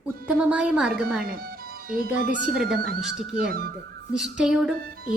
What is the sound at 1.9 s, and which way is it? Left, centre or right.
Speech, right.